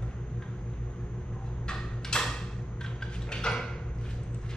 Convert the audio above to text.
(no speech)